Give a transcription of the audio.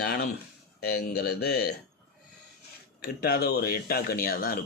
ஞானம்ங்கிறது கிட்டாத ஒரு எட்டாக்கனியாக தான் இருக்கும்.